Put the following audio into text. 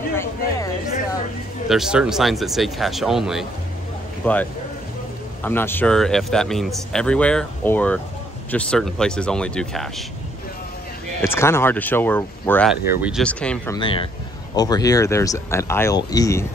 Right there, so. There's certain signs that say cash only, but I'm not sure if that means everywhere or just certain places only do cash. It's kind of hard to show where we're at here. We just came from there. Over here, there's an aisle E.